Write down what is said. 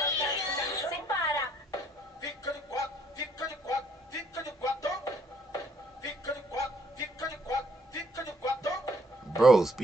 Sem parar. Fica de quatro, fica de quatro, fica de quatro. Fica de quatro, fica de quatro, fica de quatro. Bro,